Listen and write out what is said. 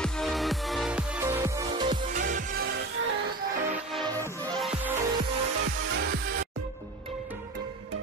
(no speech)